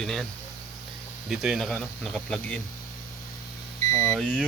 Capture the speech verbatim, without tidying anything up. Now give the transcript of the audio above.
Na yan. Dito yung naka, ano, naka-plug in. Ayun.